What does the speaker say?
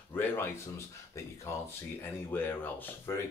Rare items that you can't see anywhere else. Very